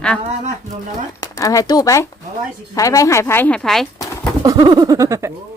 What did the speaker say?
อ่ะ มา มา นมนะมา เอาให้ตู้ไป มาไว้สิ ไผไผให้ไผให้ไผ โอ้